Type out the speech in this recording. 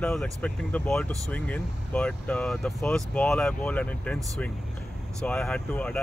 I was expecting the ball to swing in, but the first ball I bowled and it didn't swing. So I had to adapt.